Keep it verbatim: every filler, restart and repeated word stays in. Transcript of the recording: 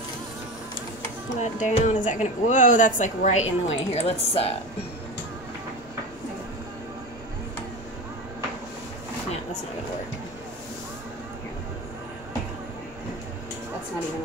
Pull that down. Is that gonna, whoa, that's like right in the way here. Let's, uh, yeah, that's not gonna work. Here. That's not even